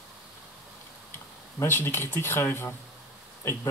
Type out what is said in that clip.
Mensen die kritiek geven, ik